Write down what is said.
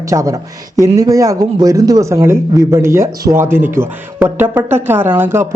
പ്രഖ്യാപനം എന്നിവയാകും വരും ദിവസങ്ങളിൽ വിപണിയെ സ്വാധീനിക്കുക. ഒറ്റപ്പെട്ട കാരണങ്ങൾക്ക്.